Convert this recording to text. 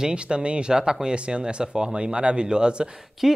Gente também já está conhecendo essa forma aí maravilhosa que